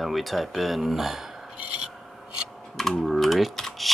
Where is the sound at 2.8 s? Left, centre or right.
Centre.